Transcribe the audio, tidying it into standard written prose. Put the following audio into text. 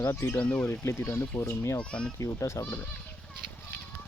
தூக்கிட்டு வந்து ஒரு இட்லி தூக்கிட்டு வந்து பொறுமையாக உட்காந்து க்யூட்டாக சாப்பிடுது.